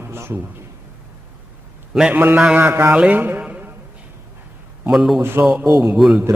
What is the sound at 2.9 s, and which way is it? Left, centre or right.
Speech, right.